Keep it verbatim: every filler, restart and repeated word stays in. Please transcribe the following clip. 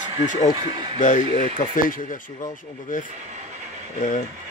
Dus ook bij uh, cafés en restaurants onderweg. Uh,